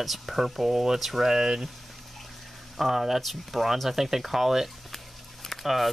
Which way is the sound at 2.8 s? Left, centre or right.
Centre.